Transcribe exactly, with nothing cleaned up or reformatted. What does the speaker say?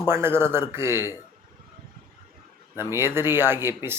பண்ணுகிறதற்கு நம் எதிரியாகிய பிசாசு.